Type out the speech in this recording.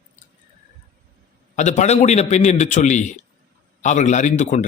அது பழங்குடியின பெண் என்று சொல்லி அவர்கள் அறிந்து கொண்டனர்.